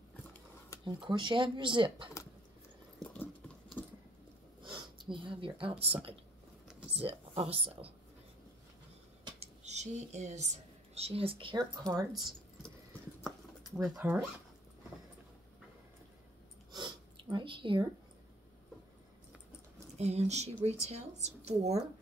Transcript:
And of course you have your zip. You have your outside zip also. She has care cards with her right here. And she retails for